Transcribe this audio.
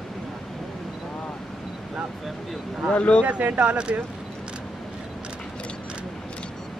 Now, Yeah, look. Center, all of you.